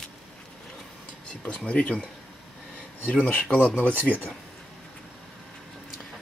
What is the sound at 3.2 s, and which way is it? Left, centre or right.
Speech, left.